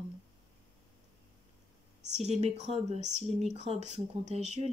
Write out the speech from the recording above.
Si les microbes sont contagieux,